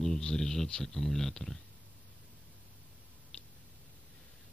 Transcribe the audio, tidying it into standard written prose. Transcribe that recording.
Будут заряжаться аккумуляторы.